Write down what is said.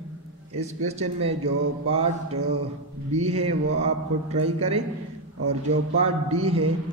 इस क्वेश्चन में जो पार्ट बी है वो आप खुद ट्राई करें और जो पार्ट डी है।